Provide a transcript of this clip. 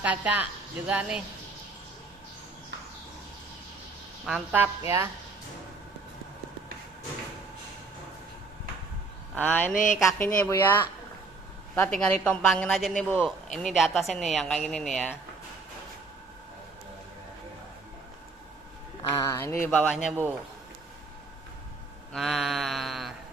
Kaca juga nih. Mantap ya. Nah, ini kakinya Ibu ya. Kita tinggal ditompangin aja nih Bu. Ini di atasnya nih yang kayak gini nih ya. Nah, ini di bawahnya Bu. Nah.